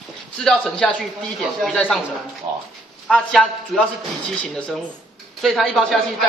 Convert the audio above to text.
饲料沉下去，第一点鱼在上层。哦。啊，虾主要是底栖型的生物，所以它一包下去。